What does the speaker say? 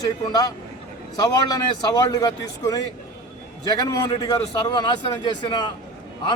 చేయకుండా సవాళ్లనే సవాళ్లుగా తీసుకుని జగన్మోహన్ రెడ్డి గారు సర్వనాశనం చేసిన.